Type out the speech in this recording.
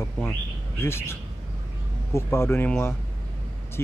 Point. Juste pour pardonnez-moi.